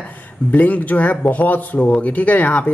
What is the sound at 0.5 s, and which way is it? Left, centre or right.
Speech, left.